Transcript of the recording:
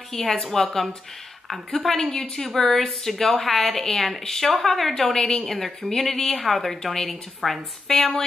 He has welcomed couponing YouTubers to go ahead and show how they're donating in their community, how they're donating to friends, family.